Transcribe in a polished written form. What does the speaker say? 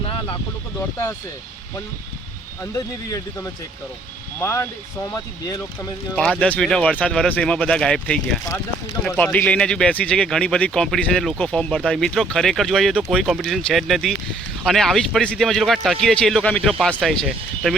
ના, લાખો લોકો દોડતા હશે, પણ અંદરની રિયાલિટી તમે ચેક કરો, માંડ 100માંથી બે લોકો તમે 5-10 મિનિટનો વરસાદ વરસે એમાં બધા ગાયબ થઈ ગયા. 5-10 મિનિટનો અને પબ્લિક લઈને હજુ બેસી છે કે ઘણી બધી કોમ્પિટિશન છે, લોકો ફોર્મ ભરતા હોય. મિત્રો, ખરેખર જોવા જઈએ તો કોઈ કોમ્પિટિશન છે જ નથી અને આવી જ પરિસ્થિતિમાં જે લોકો ટકી રહે છે એ લોકો મિત્રો પાસ થાય છે. તો.